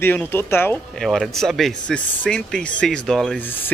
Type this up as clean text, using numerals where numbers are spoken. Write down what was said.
Deu no total, é hora de saber, 66 dólares e